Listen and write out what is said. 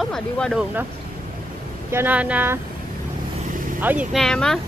Mà đi qua đường đâu. Cho nên ở Việt Nam á.